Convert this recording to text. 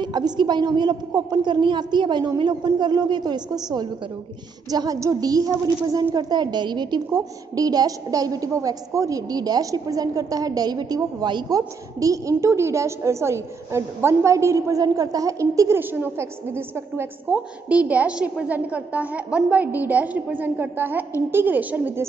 अब इसकी बाइनोमियल आपको ओपन करनी आती है, बाइनोमियल ओपन कर लोगे तो इसको सोल्व करोगे। जहाँ जो d है वो रिप्रेजेंट करता है डेरिवेटिव को, d dash derivative of x को, d dash represent करता है derivative of y को, d into d dash sorry 1 by d represent करता है integration of x with respect to x को, d dash represent करता है 1 by d dash represent करता है integration with.